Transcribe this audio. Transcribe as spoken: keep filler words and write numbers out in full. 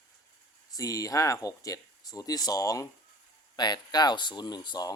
สี่ ห้า หก เจ็ด สูตรที่ สอง แปด เก้า ศูนย์ หนึ่ง สอง